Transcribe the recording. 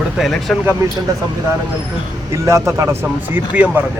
ഇവിടുത്തെ ഇലക്ഷൻ കമ്മീഷന്റെ സംവിധാനങ്ങൾക്ക് ഇല്ലാത്ത തടസ്സം CPM പറഞ്ഞ.